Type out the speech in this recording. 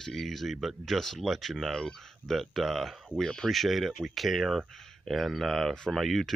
Easy, but just let you know that we appreciate it, we care, and for my YouTube.